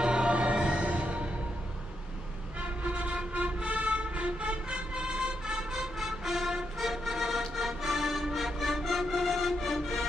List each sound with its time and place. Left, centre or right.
0.0 s music: centre
2.8 s vehicle: right; by 10.0 s centre